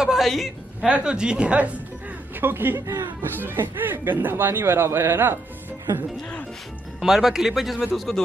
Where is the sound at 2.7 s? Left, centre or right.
Right.